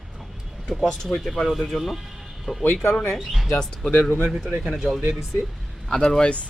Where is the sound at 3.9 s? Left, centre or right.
Left.